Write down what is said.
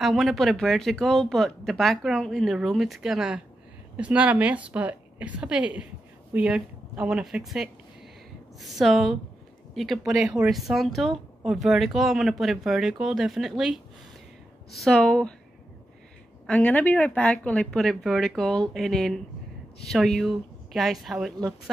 I want to put it vertical, but the background in the room, it's not a mess, but it's a bit weird. I want to fix it. So you can put it horizontal or vertical. I'm going to put it vertical, definitely. So I'm going to be right back while I put it vertical and then show you guys how it looks.